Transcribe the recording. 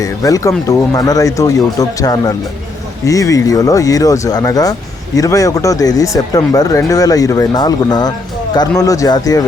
Welcome to మన రైతు YouTube channel. ఈ వీడియోలో ఈరోజు అనగా 21వ తేదీ సెప్టెంబర్ 2024న కర్నూలు జాతీయ.